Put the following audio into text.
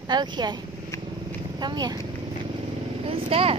Okay. Come here. Who's that?